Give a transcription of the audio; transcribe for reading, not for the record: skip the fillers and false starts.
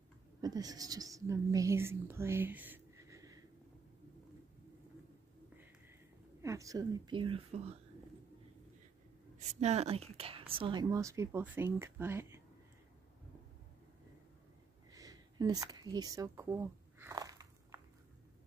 But this is just an amazing place. Absolutely beautiful. It's not like a castle like most people think, but... And this guy, he's so cool.